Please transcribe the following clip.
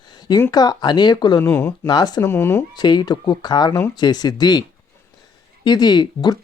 ఇంకా అనేకులను నాశనమును చేయుటకు కారణం చేసిద్ది. ఇది.